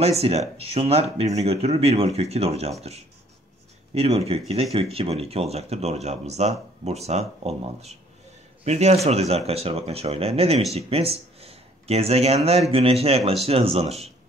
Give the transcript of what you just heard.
Dolayısıyla şunlar birbirini götürür. 1 bölü kök 2 doğru cevaptır. 1 bölü kök 2 de kök 2 bölü 2 olacaktır. Doğru cevabımız da Bursa olmalıdır. Bir diğer sorudayız arkadaşlar. Bakın şöyle. Ne demiştik biz? Gezegenler güneşe yaklaştıkça hızlanır.